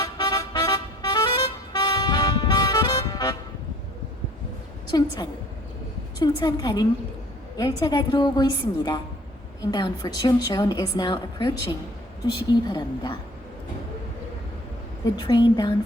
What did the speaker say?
춘천, 춘천 가는 열차가 들어오고 있습니다. Train bound for Chuncheon is now approaching. 주시기 바랍니다. The train bound